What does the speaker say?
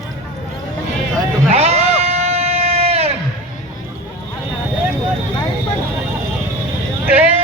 9.